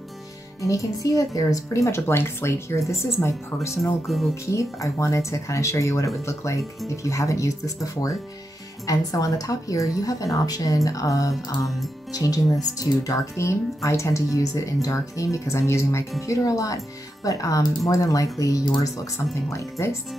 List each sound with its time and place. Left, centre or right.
0.6 s speech: left
3.2 s speech: left
3.6 s a woman's voice: left
16.2 s a woman's voice: left
19.5 s speech: left